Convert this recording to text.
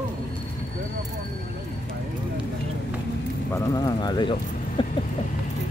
Parang nangangalay ako.